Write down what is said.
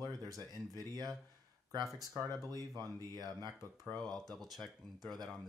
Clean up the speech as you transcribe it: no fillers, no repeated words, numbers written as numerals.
There's an NVIDIA graphics card, I believe, on the MacBook Pro. I'll double check and throw that on the